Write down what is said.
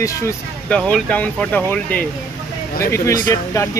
Shoes the whole town for the whole day. It will get dirty.